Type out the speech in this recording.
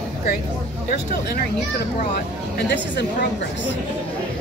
Great. They're still entering. You could have brought, and this is in progress.